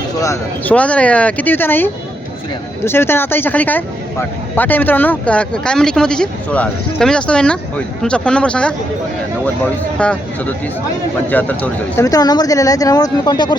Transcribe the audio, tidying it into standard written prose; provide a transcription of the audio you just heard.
16,000. 16,000. किती वितान आहे? दुसऱ्या. दुसऱ्या वितान. आता हिच्या खाली काय? पाट. पाठ आहे मित्रांनो. काय म्हणली किंमत तिची? 16,000. कमी जास्त होईल ना? होईल. तुमचा फोन नंबर सांगा. 9022 377544. तर मित्रांनो, नंबर दिलेला आहे, त्या नंबरवर तुम्ही कॉन्टॅक्ट करू.